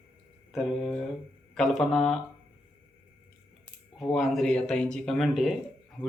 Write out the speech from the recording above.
तर कल्पना वांजरे या ताईंची कमेंट आहे.